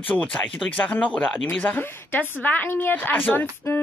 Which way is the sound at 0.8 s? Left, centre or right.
Left.